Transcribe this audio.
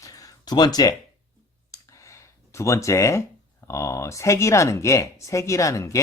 두 번째, 색이라는 게.